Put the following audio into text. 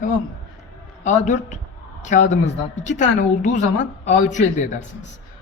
Tamam mı? A4 kağıdımızdan iki tane olduğu zaman A3'ü elde edersiniz.